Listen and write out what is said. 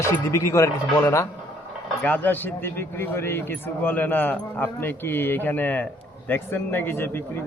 সিদ্ধি বিক্রি করেন, কিছু বলে না? গাঁজা সিদ্ধি বিক্রি করি, কিছু বলে না। আপনি কি এখানে দেখছেন নাকি যে বিক্রি?